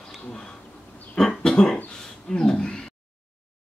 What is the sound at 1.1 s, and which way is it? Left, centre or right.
Cough, centre.